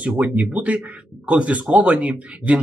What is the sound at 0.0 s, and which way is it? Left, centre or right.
Speech, right.